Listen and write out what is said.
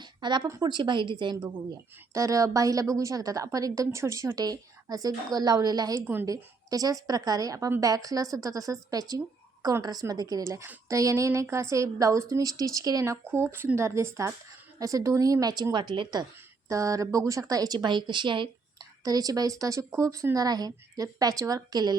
आता आपण पुढची बाही डिझाईन बघूया. तर बाहीला बघू शकतात आपण एकदम छोटे छोटे असे लावलेले आहे गोंडे. त्याच्याच प्रकारे आपण बॅकला सुद्धा तसंच पॅचिंग कॉन्ट्रास्टमध्ये केलेलं आहे. तर याने नाही का असे ब्लाऊज तुम्ही स्टिच केले ना, खूप सुंदर दिसतात असे दोन्ही मॅचिंग वाटले तर. तर बघू शकता याची बाही कशी आहे. तर याची बाहीसुद्धा अशी खूप सुंदर आहे, जे पॅचवर्क केलेलं.